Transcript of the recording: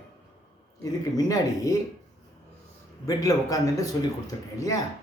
இதுக்கு முன்னாடி பெட்டில் உட்காந்துட்டு சொல்லி கொடுத்துருக்கேன் இல்லையா?